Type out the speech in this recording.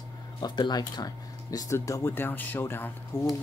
of the lifetime. This is the Double Down Showdown. Who will